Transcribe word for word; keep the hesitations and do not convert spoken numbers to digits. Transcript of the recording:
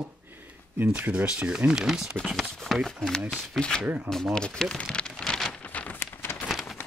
In through the rest of your engines, which is quite a nice feature on a model kit.